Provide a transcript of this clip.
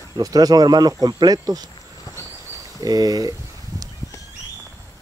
Los tres son hermanos completos.